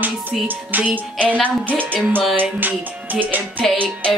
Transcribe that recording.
Me C Lee, and I'm getting money, getting paid.